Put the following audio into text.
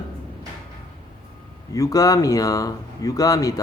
유감이야. 유감이다.